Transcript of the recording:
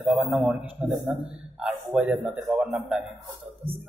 বাবার নাম হরেকৃষ্ণ দেবনাথ, আর বুবাই দেবনাথের বাবার নামটা আমি বলতে পারতেছি না।